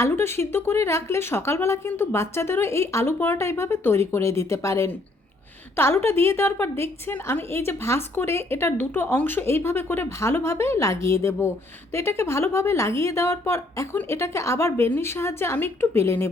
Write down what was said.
আলুটা সিদ্ধ করে রাখলে সকালবেলা কিন্তু বাচ্চাদেরও এই আলু পরোটা এইভাবে তৈরি করে দিতে পারেন। তো আলুটা দিয়ে দেওয়ার পর দেখছেন আমি এই যে ভাঁজ করে এটার দুটো অংশ এইভাবে করে ভালোভাবে লাগিয়ে দেব। তো এটাকে ভালোভাবে লাগিয়ে দেওয়ার পর এখন এটাকে আবার বেলনির সাহায্যে আমি একটু বেলে নেব।